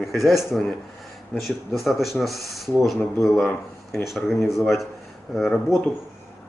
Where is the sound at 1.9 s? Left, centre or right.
Centre.